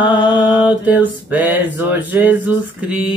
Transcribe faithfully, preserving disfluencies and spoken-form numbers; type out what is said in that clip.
A teus pés, ó Jesus Cristo.